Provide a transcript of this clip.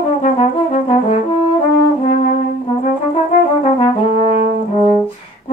(no speech)